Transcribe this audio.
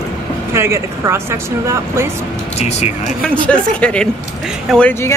Can I get the cross section of that, please? Do you see a knife? I'm just kidding. And what did you get?